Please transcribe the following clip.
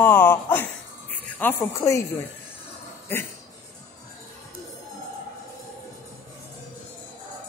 I'm from Cleveland.